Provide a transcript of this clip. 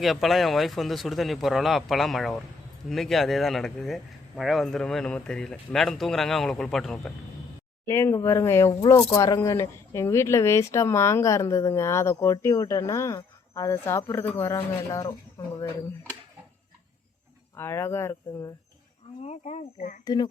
எப்போல்லாம் என் ஒய்ஃப் வந்து சுடு தண்ணி போடுறாளோ அப்போல்லாம் மழை வரும். இன்றைக்கி அதே தான் நடக்குது. மழை வந்துருமோ என்னமோ தெரியல. மேடம் தூங்குறாங்க, அவங்கள குளிப்பாட்டணும் இப்போ. இங்கே பாருங்க எவ்வளோ குரங்குன்னு. எங்கள் வீட்டில் வேஸ்ட்டாக மாங்காய் இருந்ததுங்க. அதை கொட்டி விட்டோன்னா அதை சாப்பிட்றதுக்கு வராங்க எல்லாரும். அங்கே பாருங்க, அழகாக இருக்குங்க. எத்தனை.